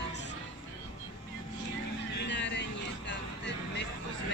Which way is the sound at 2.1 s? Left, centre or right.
Left.